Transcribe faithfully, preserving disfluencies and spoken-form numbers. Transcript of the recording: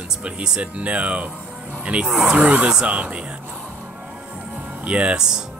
But he said no, and he threw the zombie at them. Yes.